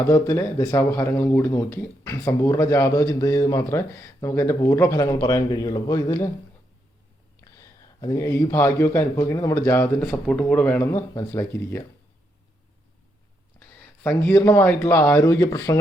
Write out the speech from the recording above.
ജാതകത്തിലെ ദശാപഹാരങ്ങളും കൂടി നോക്കി സമ്പൂർണ്ണ ജാതക ചിന്ത ചെയ്ത് മാത്രമേ നമുക്കതിന്റെ പൂർണ്ണ ഫലങ്ങൾ പറയാൻ കഴിയുള്ളൂ. അപ്പോൾ ഇതിൽ അത് ഈ ഭാഗ്യമൊക്കെ അനുഭവിക്കണമെങ്കിൽ നമ്മുടെ ജാതകത്തിന്റെ സപ്പോർട്ടും കൂടെ വേണമെന്ന് മനസ്സിലാക്കിയിരിക്കുക. സങ്കീർണമായിട്ടുള്ള ആരോഗ്യ പ്രശ്നങ്ങൾ.